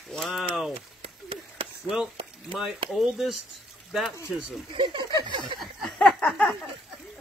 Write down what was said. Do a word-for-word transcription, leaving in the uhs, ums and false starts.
Wow. Well, my oldest baptism.